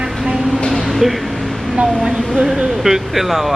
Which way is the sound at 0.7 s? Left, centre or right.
Centre.